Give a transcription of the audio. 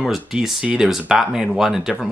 Wars DC, there was a Batman one and different